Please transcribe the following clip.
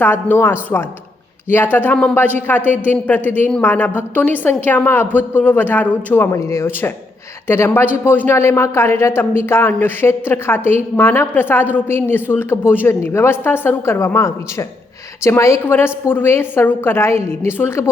પ્રસાદનો આસ્વાદ. યાત્રાધામ અંબાજી ખાતે દિન પ્રતિદિન માના ભક્તોની સંખ્યામાં અભૂતપૂર્વ વધારો જોવા મળી રહ્યો છે, ત્યારે અંબાજી ભોજનાલયમાં કાર્યરત અંબિકા અન્નક્ષેત્ર ખાતે માના પ્રસાદરૂપી નિઃશુલ્ક ભોજનની વ્યવસ્થા શરૂ કરવામાં આવી છે, જેમાં એક વર્ષ પૂર્વે શરૂ કરાયેલી નિઃશુલ્ક.